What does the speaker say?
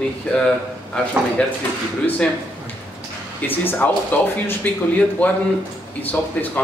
Ich auch schon mal herzlich begrüße. Es ist auch da viel spekuliert worden. Ich sage das ganz